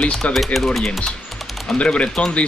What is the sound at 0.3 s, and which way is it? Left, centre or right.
Speech, centre.